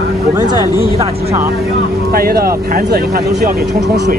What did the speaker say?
我们在临沂大集上啊，大爷的盘子你看都是要给冲冲水。